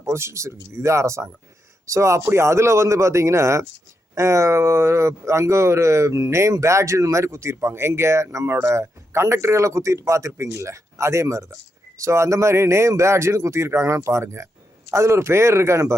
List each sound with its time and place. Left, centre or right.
0.0 s speech: right